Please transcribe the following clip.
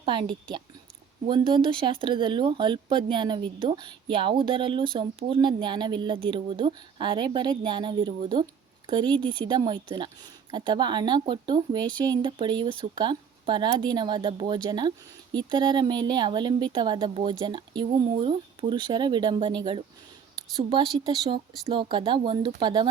ಪಾಂಡಿತ್ಯ. ಒಂದೊಂದು ಶಾಸ್ತ್ರದಲ್ಲೂ ಅಲ್ಪ ಜ್ಞಾನವಿದ್ದು ಯಾವುದರಲ್ಲೂ ಸಂಪೂರ್ಣ ಜ್ಞಾನವಿಲ್ಲದಿರುವುದು, ಅರೆಬರೆ ಜ್ಞಾನವಿರುವುದು, ಖರೀದಿಸಿದ ಮೈಥುನ ಅಥವಾ ಹಣ ಕೊಟ್ಟು ವೇಶ್ಯೆಯಿಂದ ಪಡೆಯುವ ಸುಖ, ಪರಾಧೀನವಾದ ಭೋಜನ, ಇತರರ ಮೇಲೆ ಅವಲಂಬಿತವಾದ ಭೋಜನ ಇವು ಮೂರು ಪುರುಷರ ವಿಡಂಬನೆಗಳು. ಸುಭಾಷಿತ ಶ್ಲೋಕದ ಒಂದು ಪದವನ್ನು.